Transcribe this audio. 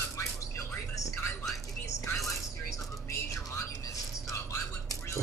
Microscale or even a skyline. Give me a skyline series of the major monuments and stuff. I would really.